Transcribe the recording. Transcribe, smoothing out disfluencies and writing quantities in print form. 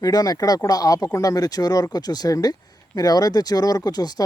వీడియోని ఎక్కడా కూడా ఆపకుండా మీరు చివరి వరకు చూసేయండి. మీరు ఎవరైతే చివరి వరకు చూస్తారో